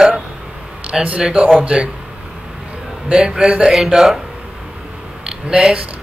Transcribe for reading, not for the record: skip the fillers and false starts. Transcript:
And select the object. Then press the enter. Next,